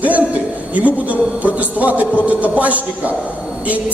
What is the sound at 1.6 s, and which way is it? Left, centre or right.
A man's voice, right.